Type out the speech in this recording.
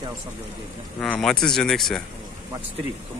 Алсам деп айтайын. Матиз же Нексия? Матиз 3.